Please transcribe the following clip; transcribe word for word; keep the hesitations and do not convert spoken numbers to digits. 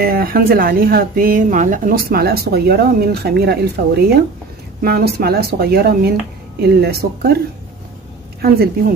هنزل عليها بمعلقه، نص معلقه صغيرة من الخميره الفورية مع نص معلقه صغيرة من السكر. هنزل بيهم.